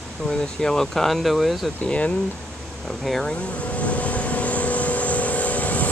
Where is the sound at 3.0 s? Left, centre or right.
Centre.